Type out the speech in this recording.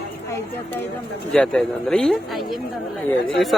జత 500. ఇవి? 800. ఈ.